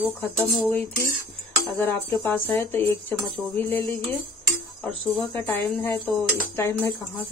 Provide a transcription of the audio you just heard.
वो ख़त्म हो गई थी। अगर आपके पास है तो एक चम्मच वो भी ले लीजिए। और सुबह का टाइम है तो इस टाइम मैं कहाँ से।